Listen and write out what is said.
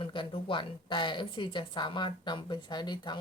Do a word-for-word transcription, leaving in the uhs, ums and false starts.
มือนกันทุกวัน แต่ เอฟ ซี จะสามารถนำไปใช้ได้ทั้ง